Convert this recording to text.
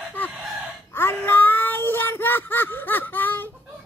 Aray, aray.